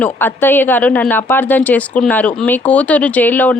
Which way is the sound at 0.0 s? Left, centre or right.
Centre.